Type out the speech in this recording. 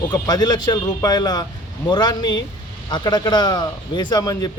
ఒక 10 లక్షల రూపాయల మొరాన్ని అక్కడక్కడ వేశామని చెప్పి.